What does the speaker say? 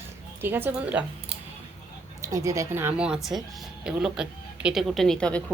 ঠিক আছে বন্ধুরা, এই যে দেখেন আমও আছে, এগুলো কেটে কুটে নিতে হবে। খুব।